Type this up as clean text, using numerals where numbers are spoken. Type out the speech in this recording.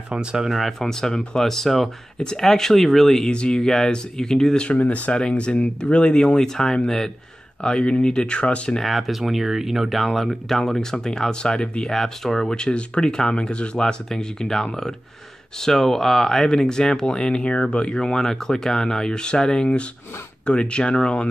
iPhone 7 or iPhone 7 Plus. So it's actually really easy, you guys. You can do this from in the settings, and really the only time that you're going to need to trust an app is when you're, downloading something outside of the App Store, which is pretty common because there's lots of things you can download. So I have an example in here, but you're going to want to click on your settings, go to general, and